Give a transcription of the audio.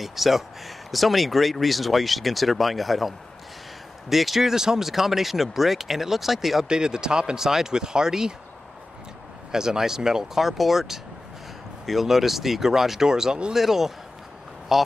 So there's so many great reasons why you should consider buying a HUD home. The exterior of this home is a combination of brick, and it looks like they updated the top and sides with Hardie. Has a nice metal carport. You'll notice the garage door is a little off.